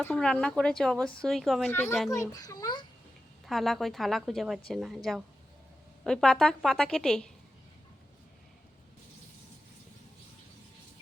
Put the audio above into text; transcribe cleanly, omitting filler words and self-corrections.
রকম রান্না করেছে অবশ্যই কমেন্টে জানিও। থালা কই? থালা খুঁজে পাচ্ছে না। যাও ওই পাতা পাতা কেটে।